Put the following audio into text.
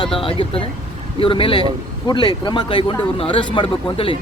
ಆಗಿರ್ತದೆ. ಇವರ ಮೇಲೆ ಕೂಡಲೇ ಕ್ರಮ ಕೈಗೊಂಡು ಇವ್ರನ್ನ ಅರೆಸ್ಟ್ ಮಾಡಬೇಕು ಅಂತೇಳಿ.